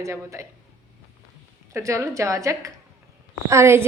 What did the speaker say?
যাবো তাই। তো চলো যাওয়া যাক। আর এই যে।